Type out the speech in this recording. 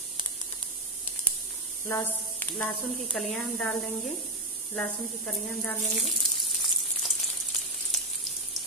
लहसुन की कलियां हम डाल देंगे, लहसुन की कलियां हम डाल देंगे।